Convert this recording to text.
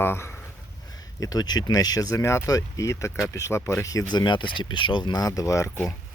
І тут чуть нижче зам'ято, і така пішла перехід зам'ятості, пішов на дверку.